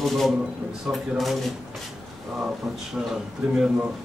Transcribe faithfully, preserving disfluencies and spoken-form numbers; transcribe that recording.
Dobro, na visoki ravni, pač primerno.